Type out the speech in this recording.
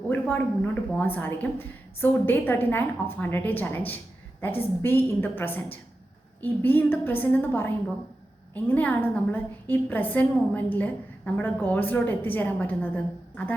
ഒരുപാട് മുന്നോട്ട് പോകാൻ സാധിക്കും. So day 39 of 100 day challenge, that is be in the present. ഈ be in the present എന്ന് പറയുമ്പോൾ എങ്ങനെയാണ് നമ്മൾ ഈ പ്രസൻറ്റ് മൊമെൻറ്റിൽ നമ്മുടെ ഗോൾസിലോട്ട് എത്തിച്ചേരാൻ പറ്റുന്നത്? അതാണ്.